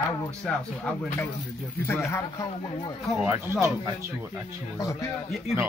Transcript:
I work south, so I wouldn't notice the difference. You take it hot or cold? What? Cold. Oh, I chew it up. Yeah, you No.